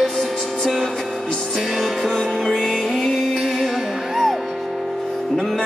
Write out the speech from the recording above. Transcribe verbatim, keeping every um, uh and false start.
That you took, you still couldn't breathe. No.